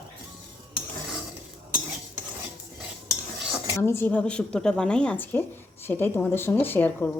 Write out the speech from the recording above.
আমি যেভাবে শুক্তোটা বানাই আজকে সেটাই তোমাদের সঙ্গে শেয়ার করব।